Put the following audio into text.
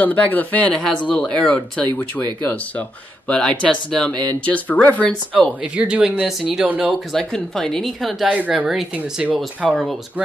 On the back of the fan, it has a little arrow to tell you which way it goes. But I tested them, and just for reference, oh, if you're doing this and you don't know, because I couldn't find any kind of diagram or anything to say what was power and what was ground.